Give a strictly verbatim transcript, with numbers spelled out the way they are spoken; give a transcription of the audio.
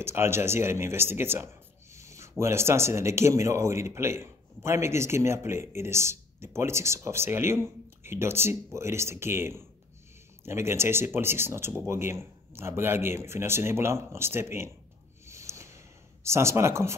Al Jazeera, them investigator. We understand that the game may not already play. Why make this game here play? It is the politics of Sierra Leone. It's dirty, but it is the game. Let me tell you, say politics not to bobo game, na bra game. If you're not enable them, not step in. Sam Sumana come.